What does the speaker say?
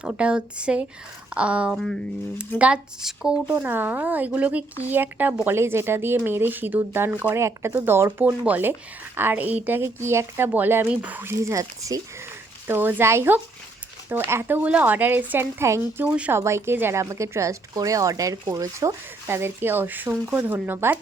ওটা হচ্ছে গাছ কৌটো না, এগুলোকে কি একটা বলে যেটা দিয়ে মেয়েদের সিঁদুর দান করে, একটা তো দর্পণ বলে, আর এইটাকে কি একটা বলে আমি ভুলে যাচ্ছি। তো যাই হোক, তো এতগুলো অর্ডার এসছে and thank you সবাইকে যারা আমাকে ট্রাস্ট করে অর্ডার করেছো, তাদেরকে অসংখ্য ধন্যবাদ।